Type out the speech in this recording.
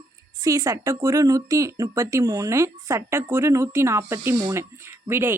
C சட்டக்கூறு 133, சட்டக்கூறு 143. விடை.